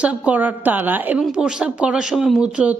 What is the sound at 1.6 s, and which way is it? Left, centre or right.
Speech, right.